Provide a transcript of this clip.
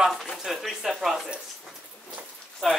Into a three-step process. Sorry.